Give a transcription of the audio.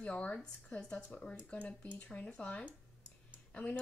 Yards, because that's what we're going to be trying to find. And we know